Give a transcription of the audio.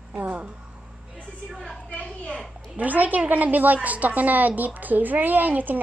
Oh. There's like you're gonna be like stuck in a deep cave area and you can